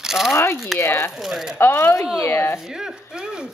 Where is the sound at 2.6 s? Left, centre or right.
Centre.